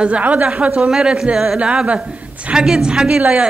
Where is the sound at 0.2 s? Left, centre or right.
Right; by 1.6 s centre.